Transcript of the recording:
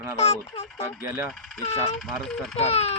आहोत का गेल्या भारत सरकार.